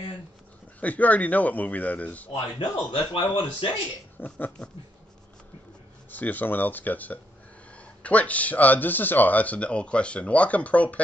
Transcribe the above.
You already know what movie that is. Well, I know. That's why I want to say it. See if someone else gets it. Twitch. This is... Oh, that's an old question. Wacom Pro.